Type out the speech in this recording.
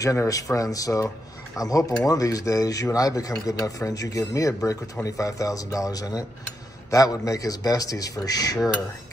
Generous friend, so I'm hoping one of these days you and I become good enough friends. You give me a brick with $25,000 in it. That would make us besties for sure.